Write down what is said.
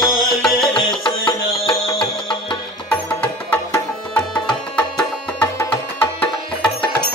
Rasna.